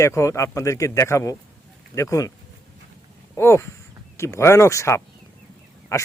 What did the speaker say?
এখন আপনাদেরকে দেখাবো। দেখুন, ওহ কি ভয়ানক সাপ।